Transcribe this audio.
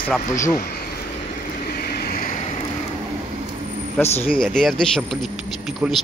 Strappo giù. Questo sì, è verde, sono un po' di piccoli.